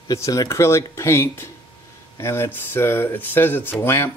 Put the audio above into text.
It's an acrylic paint, and it says it's lamp